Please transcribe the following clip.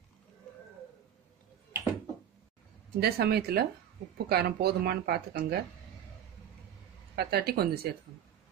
இந்த சமயத்தில் உப்பு காரம் போதுமானு பார்த்துக்கோங்க. பத்தாட்டி கொஞ்சம் சேர்த்துக்கோங்க.